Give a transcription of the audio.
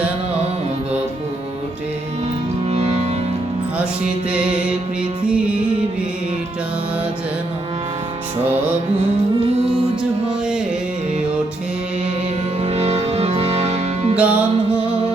যেন গফুটে, হাসিতে পৃথিবীটা যেন সবুজ হয়ে ওঠে। গান।